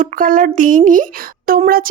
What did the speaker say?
Colour দিইনি, তোমরা।